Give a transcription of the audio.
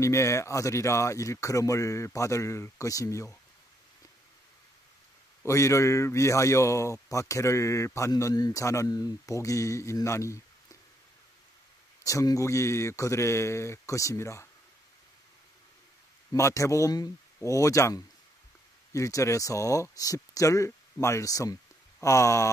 하나님의 아들이라 일컬음을 받을 것이며 의를 위하여 박해를 받는 자는 복이 있나니 천국이 그들의 것임이라. 마태복음 5장 1절에서 10절 말씀.